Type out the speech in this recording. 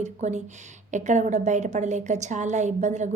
ఇరుక్కొని ఎక్కడ కూడా బయటపడలేక చాలా ఇబ్బందులకు.